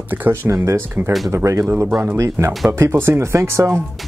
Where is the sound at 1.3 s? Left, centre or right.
Right.